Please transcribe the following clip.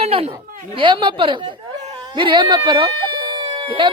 నన్ను ఏం మప్పారు మీరు? ఏం మప్పారు? ఏం?